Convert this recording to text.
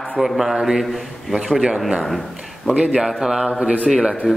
Formálni, vagy hogyan nem. Meg egyáltalán, hogy az életünk.